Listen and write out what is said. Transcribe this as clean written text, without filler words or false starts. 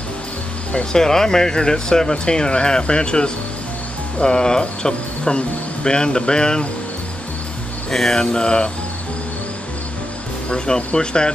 Like I said, I measured it 17.5 inches from bend to bend, and we're just going to push that